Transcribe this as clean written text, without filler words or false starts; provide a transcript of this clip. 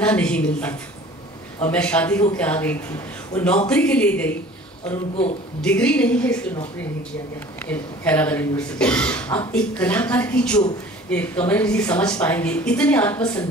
नहीं मिलता था और मैं शादी होकर आ गई थी। वो नौकरी के लिए गई और उनको डिग्री नहीं है इसलिए नौकरी नहीं दिया गया खैरागढ़ यूनिवर्सिटी। आप एक कलाकार की जो ये कमल जी समझ पाएंगे, इतने आत्मसम्मान।